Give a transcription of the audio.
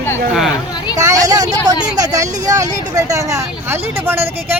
காலையில வந்து கொட்டி இந்த ஜல்லியும் அள்ளிட்டு போயிட்டாங்க. அள்ளிட்டு போனதுக்கு.